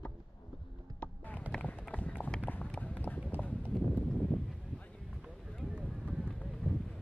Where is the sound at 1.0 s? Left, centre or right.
Left.